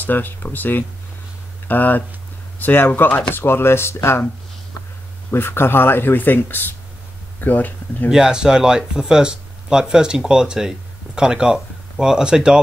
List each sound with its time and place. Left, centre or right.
0.0 s speech: left
5.3 s speech: left
8.1 s speech: centre